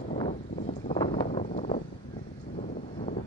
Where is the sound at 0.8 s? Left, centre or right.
Centre.